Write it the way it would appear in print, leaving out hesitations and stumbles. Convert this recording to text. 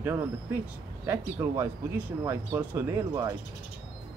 Done on the pitch, tactical wise, position wise, personnel wise.